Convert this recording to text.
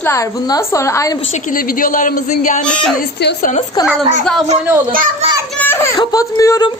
Bundan sonra aynı bu şekilde videolarımızın gelmesini istiyorsanız kanalımıza abone olun. Kapatmıyorum.